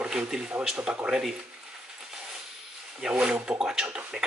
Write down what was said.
Porque he utilizado esto para correr y ya huele un poco a choto. Me